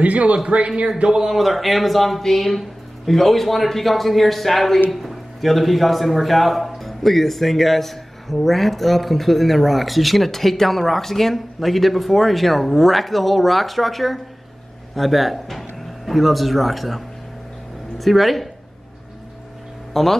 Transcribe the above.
He's gonna look great in here, go along with our Amazon theme. We've always wanted peacocks in here. Sadly, the other peacocks didn't work out. Look at this thing, guys. Wrapped up completely in the rocks. You're just gonna take down the rocks again, like you did before? You're just gonna wreck the whole rock structure? I bet. He loves his rocks, though. Is he ready? Almost?